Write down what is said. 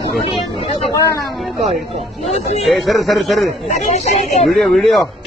ಏ ಸರಿ ಸರಿ ಸರಿ, ವಿಡಿಯೋ ವಿಡಿಯೋ.